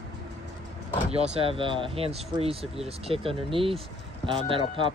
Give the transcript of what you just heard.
You also have hands-free, so if you just kick underneath, that'll pop.